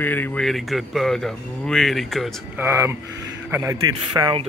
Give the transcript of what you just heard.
Really, really good burger, really good. And I did found